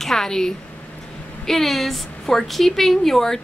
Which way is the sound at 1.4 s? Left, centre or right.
Centre.